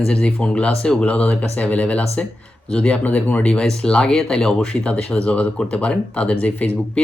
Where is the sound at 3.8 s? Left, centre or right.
Centre.